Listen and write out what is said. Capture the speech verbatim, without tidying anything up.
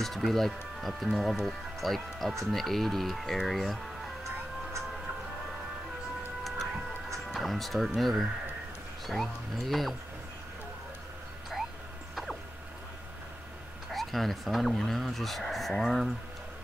Used to be like up in the level, like up in the eighty area. Now I'm starting over. So there you go. It's kind of fun, you know, just farm.